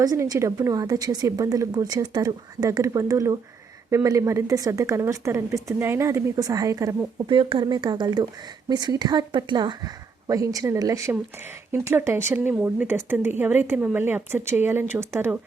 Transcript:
రోజు నుంచి డబ్బును ఆదా చేసి ఇబ్బందులకు గురిచేస్తారు. దగ్గరి బంధువులు మిమ్మల్ని మరింత శ్రద్ధ కనబరుస్తారనిపిస్తుంది. అయినా అది మీకు సహాయకరము, ఉపయోగకరమే కాగలదు. మీ స్వీట్ హార్ట్ పట్ల వహించిన నిర్లక్ష్యం ఇంట్లో టెన్షన్ని, మూడ్ని తెస్తుంది. ఎవరైతే మిమ్మల్ని అప్సెట్ చేయాలని చూస్తారో.